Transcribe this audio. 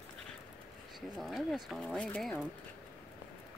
She's like, I just want to lay down.